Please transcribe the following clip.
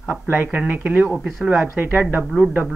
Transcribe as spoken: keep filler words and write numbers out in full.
Apply करने के लिए ऑफिशियल वेबसाइट है W W.